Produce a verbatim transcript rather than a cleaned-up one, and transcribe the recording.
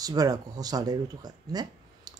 しばらく干されるとかね。